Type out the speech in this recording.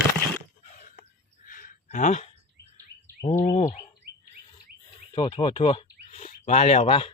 เอา โอ้ โทษ โทษ โทษ ว่าแล้ววะ